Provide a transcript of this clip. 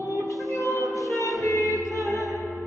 Włócznią przebite.